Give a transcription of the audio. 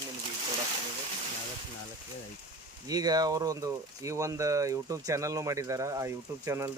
ನಿಮ್ಗೆ ಈ ಪ್ರಾಡಕ್ಟ್? 4 4 ಐತಿ. ಈಗ ಅವರು ಒಂದು ಯೂಟ್ಯೂಬ್ ಚಾನಲ್ನು ಮಾಡಿದಾರ. ಆ ಯೂಟ್ಯೂಬ್ ಚಾನಲ್.